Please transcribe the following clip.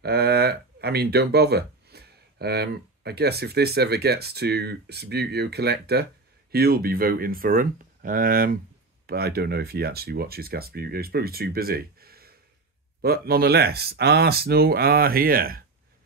I mean, don't bother. I guess if this ever gets to Subbuteo Collector, he'll be voting for him. But I don't know if he actually watches Subbuteo. He's probably too busy. But nonetheless, Arsenal are here.